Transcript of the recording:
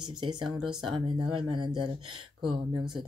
20세 이상으로 싸움에 나갈 만한 자를 그 명수.